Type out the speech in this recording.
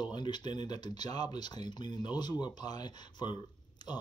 Understanding that the jobless claims, meaning those who apply for